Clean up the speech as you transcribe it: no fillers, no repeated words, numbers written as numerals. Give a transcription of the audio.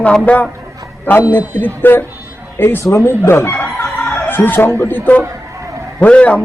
আমরা তার নেতৃত্বে এই শ্রমিক দল সুসংগঠিত হয়ে।